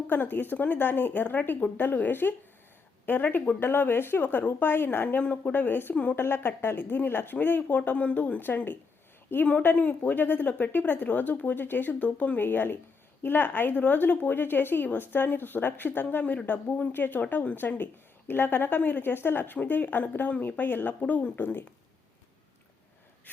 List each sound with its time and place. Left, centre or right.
0.1 s speech: left
5.0 s speech: left
5.9 s speech: left
6.1 s speech: left